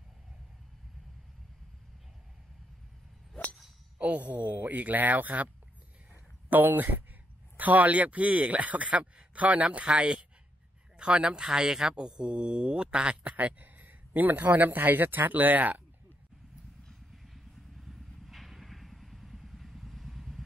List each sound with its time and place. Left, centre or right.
4.0 s speech: right
6.5 s speech: right
17.1 s vehicle: centre